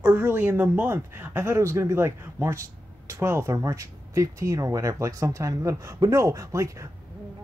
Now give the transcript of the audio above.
Early in the month. I thought it was going to be like March 12th or March 15 or whatever, like sometime in the middle. But no, like